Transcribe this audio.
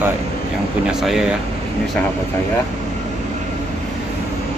Yang punya saya ya. Ini sahabat saya.